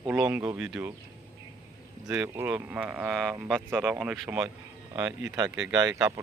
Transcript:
উলঙ্গ ভিডিও, যে বাচ্চারা অনেক সময় থাকে, গায়ে কাপড়।